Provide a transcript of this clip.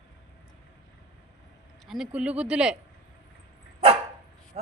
అన్ని కుళ్ళు బుద్ధులే.